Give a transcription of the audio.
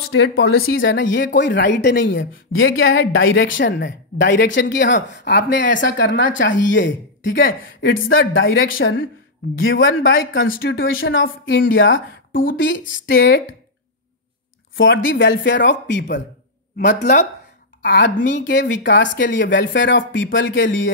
State policies है ना, ये कोई राइट नहीं है, ये क्या है, डायरेक्शन है। डायरेक्शन की हाँ आपने ऐसा करना चाहिए, ठीक है। It's the direction given by constitution of India to the state for the welfare of people. मतलब आदमी के विकास के लिए, welfare of people के लिए।